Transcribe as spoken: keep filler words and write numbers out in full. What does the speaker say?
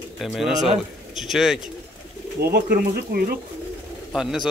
Böyle. Emeğine sağlık. Çiçek. Baba kırmızı kuyruk. Anne.